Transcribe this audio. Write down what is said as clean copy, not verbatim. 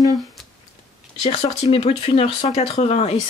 Non. J'ai ressorti mes Brutfuner 180 et